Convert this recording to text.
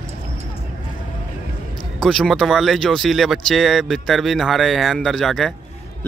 कुछ मतवाले जोशीले बच्चे भीतर भी नहा रहे हैं अंदर जाके।